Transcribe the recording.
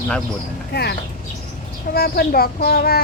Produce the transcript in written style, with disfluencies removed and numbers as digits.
นักบุญนะ ค่ะ เพราะว่าเพิ่นบอกพ่อว่า